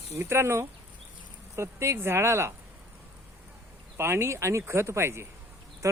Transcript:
मित्रांनो, प्रत्येक झाडाला पाणी आणि खत पाहिजे.